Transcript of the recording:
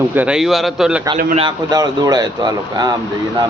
કેમ કે રવિવાર હતો એટલે કાલે મને આખો દાડો દોડાયો હતો આ લોકો, આમ જઈએ ને આમ.